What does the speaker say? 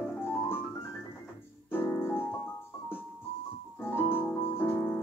(no speech)